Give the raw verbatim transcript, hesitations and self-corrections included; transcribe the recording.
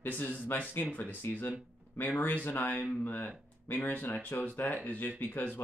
This is my skin for the season. Main reason I'm, uh, main reason I chose that is just because.